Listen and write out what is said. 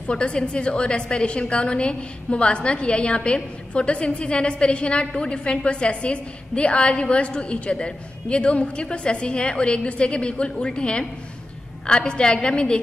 Photosynthesis और respiration का उन्होंने मुवाजना किया। यहाँ पे photosynthesis and respiration are two different processes, they are reverse to each other. ये दो मुख्तलिफ प्रोसेसेस हैं और एक दूसरे के बिल्कुल उल्ट हैं। आप इस डायग्राम में देख।